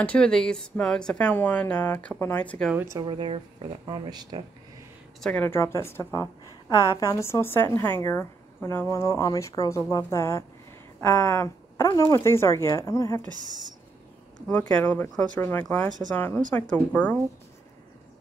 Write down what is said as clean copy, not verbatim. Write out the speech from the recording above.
Two of these mugs. I found one a couple nights ago. It's over there for the Amish stuff. Still got to drop that stuff off. I found this little satin hanger. Another one of the little Amish girls will love that. I don't know what these are yet. I'm going to have to look at it a little bit closer with my glasses on. It looks like the world.